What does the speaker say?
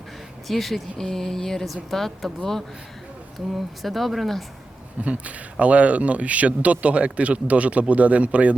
Тішить і є результат, табло. Тому все добре у нас. Але, ну, ще до того, як ти до Житлобуду 1.